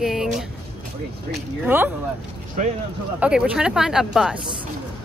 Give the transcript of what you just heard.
Huh? Okay, we're trying to find a bus.